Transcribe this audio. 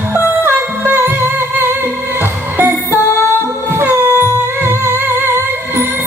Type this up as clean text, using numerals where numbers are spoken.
บ้านแม่ แต่สองแขน